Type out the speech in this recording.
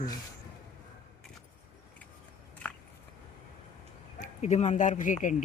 ఇది మందారపు చెట్టు అండి.